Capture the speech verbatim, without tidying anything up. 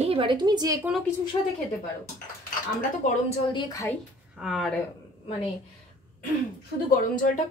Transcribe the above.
এবারে তুমি যে কোনো কিছুর সাথে খেতে পারো, আমরা তো গরম জল দিয়ে খাই, আর মানে শুধু গরম জলটা।